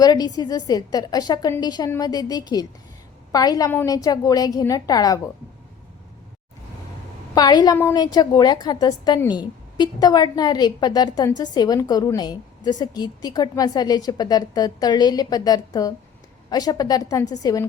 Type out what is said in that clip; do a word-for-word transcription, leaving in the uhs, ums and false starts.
Disease असेल तर अशा कंडिशनमध्ये देखील पाळी लांबवण्याच्या गोळ्या घेणं टाळावं. पाळी लांबवण्याच्या गोळ्या खात असताना पित्त वाढणारे पदार्थांचं सेवन करू नये, जसं की तिखट मसाल्याचे पदार्थ, तळलेले पदार्थ अशा पदार्थांचं सेवन.